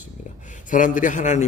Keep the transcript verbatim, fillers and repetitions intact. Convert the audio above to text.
있습니다. 사람들이 하나님.